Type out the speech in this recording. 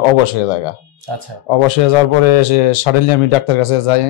অবশ হয়ে যায়। আচ্ছা। অবশ হয়ে যাওয়ার পরে সে সাডেনলি আমি ডাক্তার কাছে যাই।